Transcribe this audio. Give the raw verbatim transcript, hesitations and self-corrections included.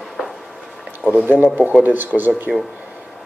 Родина походить з козаків.